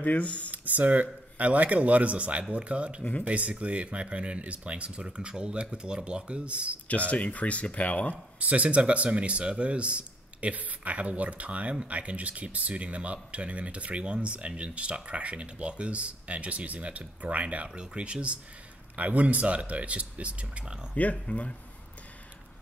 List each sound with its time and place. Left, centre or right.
0.0 s speech: left
0.5 s speech: right
3.0 s speech: left
3.3 s speech: right
7.1 s speech: left
8.4 s speech: right
17.6 s speech: right
20.9 s speech: left